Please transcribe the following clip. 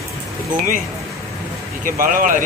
भूमि, ये के बावला वाला।